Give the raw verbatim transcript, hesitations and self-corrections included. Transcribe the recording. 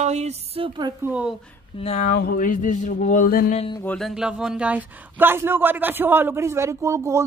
He's super cool. Now, who is this golden and golden glove one, guys? Guys, look what I got. Look at his very cool golden.